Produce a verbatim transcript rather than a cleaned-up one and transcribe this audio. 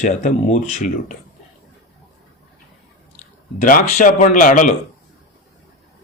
చేత మూర్ఛిల్లుట. ద్రాక్ష పండ్ల అడలు.